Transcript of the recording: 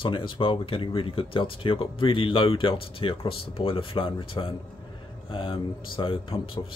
On it as well, we're getting really good delta T. I've got really low delta T across the boiler flow and return, so the pump's obviously.